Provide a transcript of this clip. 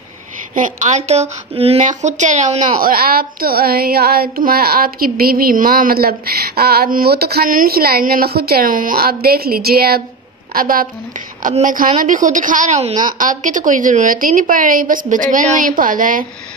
आज तो मैं खुद चल रहा हूँ ना, और आप तो यार तुम्हारा आपकी बीवी माँ मतलब वो तो खाना नहीं खिला रही ना, मैं खुद चल रहा हूँ। आप देख लीजिए। अब मैं खाना भी खुद खा रहा हूँ ना, आपकी तो कोई ज़रूरत ही नहीं पड़ रही, बस बचपन में ही पाला है।